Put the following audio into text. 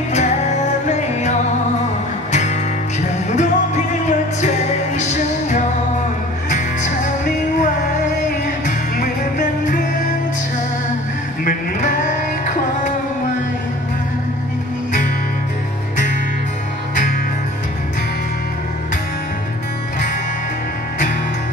แปลไม่ออก แค่รู้เพียงว่าใจฉันอ่อนเธอไม่ไหว เมื่อเป็นเรื่องเธอ มันไม่ความไว้